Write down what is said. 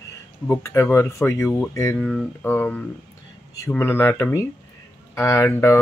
book ever for you in human anatomy. And